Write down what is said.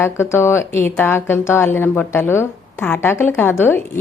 ఆకుతో ఈత ఆకులతో అల్లిన బుట్టలు, తాటాకులు కాదు.